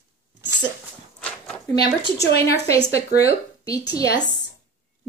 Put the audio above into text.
So, remember to join our Facebook group, BTS.